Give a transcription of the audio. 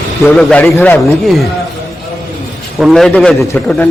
কি হলো, গাড়ি খারাপ নাকি? কোন গাড়িটা গেছে? ছোটটা?